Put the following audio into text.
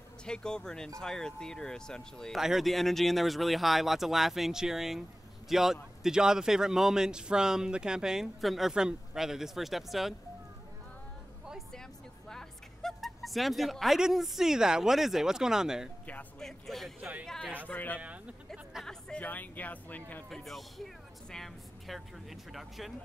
Take over an entire theater, essentially. I heard the energy in there was really high, lots of laughing, cheering. Did y'all have a favorite moment from the campaign? From rather this first episode? Probably Sam's new flask. Sam's new... I didn't see that. What is it? What's going on there? Gasoline can. Like a giant gas Straight up. It's massive. Giant gasoline can. Pretty dope. Huge. Sam's character introduction.